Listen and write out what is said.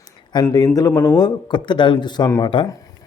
And ఇందులో మనము కొత్త డార్లింగ్ చూస్తాం అనమాట.